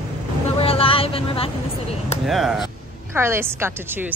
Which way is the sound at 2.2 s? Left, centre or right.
Centre.